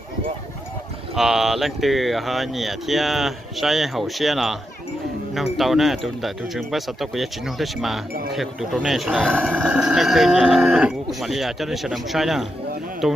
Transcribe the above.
Lên từ hơi nhẹ thia sai hậu xe là nông tàu nè tụi đại tụi chúng bắt sao tàu của chỉ nông thế mà theo tụi tôi này sẽ là lên từ nhà là cũng mà đi cho nên sẽ làm sai nè.